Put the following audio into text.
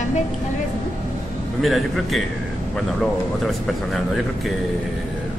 Tal vez, ¿no? Pues mira, yo creo que, bueno, hablo otra vez en personal, ¿no? Yo creo que